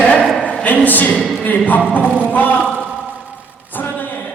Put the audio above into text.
MC 우리 박봉과 설현영의.